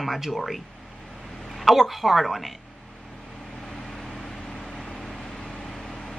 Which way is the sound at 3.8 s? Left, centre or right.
Centre.